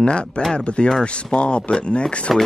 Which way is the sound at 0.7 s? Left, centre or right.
Left.